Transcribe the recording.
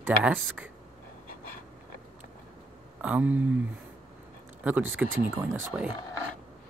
Desk? I think I'll just continue going this way.